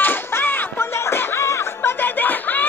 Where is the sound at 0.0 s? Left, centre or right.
Left.